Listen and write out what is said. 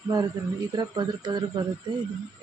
ಬರುತ್ತೆ ನೋಡಿ. ಈ ಥರ ಪದ್ರ ಪದ್ರ ಬರುತ್ತೆ ಇದು.